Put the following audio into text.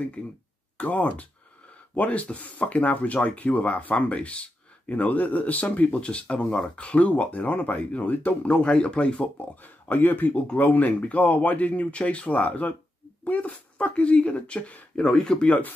Thinking, God, what is the fucking average IQ of our fan base? You know, some people just haven't got a clue what they're on about. You know, they don't know how to play football. I hear people groaning because, oh, why didn't you chase for that? It's like, where the fuck is he going to chase? You know, he could be like